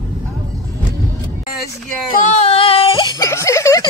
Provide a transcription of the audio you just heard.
Yes, yes. Bye. Bye.